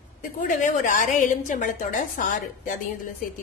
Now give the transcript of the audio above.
இது கூடவே ஒரு அரை எலுமிச்சம்பழத்தோட சாறு அதையும் இதுல சேர்த்தி.